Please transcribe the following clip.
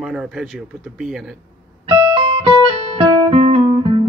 Minor arpeggio, put the B in it.